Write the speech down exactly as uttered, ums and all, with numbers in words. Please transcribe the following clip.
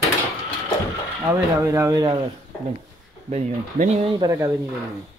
A ver, a ver, a ver, a ver. Ven, vení, vení. Vení, vení para acá, vení, vení, vení.